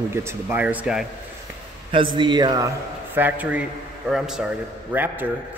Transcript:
We get to the buyer's guide. Has the factory, or I'm sorry, Raptor.